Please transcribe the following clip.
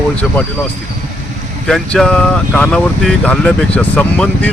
वळसे पाटील असतील, त्यांच्या कानावरती घालण्यापेक्षा संबंधित.